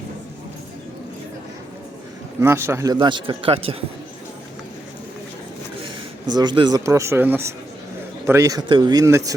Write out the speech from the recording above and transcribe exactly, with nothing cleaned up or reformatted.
Наша глядачка Катя завжди запрошує нас приїхати у Вінницю.